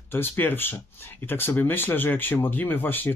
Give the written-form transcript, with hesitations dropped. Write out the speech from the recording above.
To jest pierwsze. I tak sobie myślę, że jak się modlimy właśnie